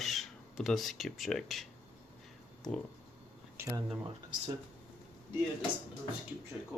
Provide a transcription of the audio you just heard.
Bu da Skipjack. Bu kendi markası. Diğeri de sanırım Skipjack.